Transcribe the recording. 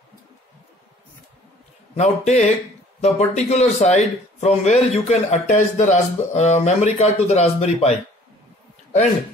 Now take the particular side from where you can attach the memory card to the Raspberry Pi and